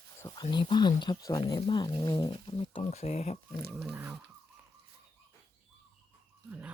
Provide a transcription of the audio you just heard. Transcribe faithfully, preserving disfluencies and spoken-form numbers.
สวนในบ้านครับสวนในบ้านมีไม่ต้องซื้อครับนี่มะนาวครับ มะนาว